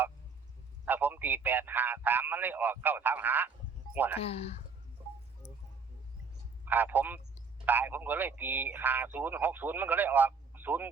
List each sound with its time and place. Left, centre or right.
0.9 s a man's voice: centre
4.2 s speech: left
5.4 s a sound: centre
6.7 s a man's voice: centre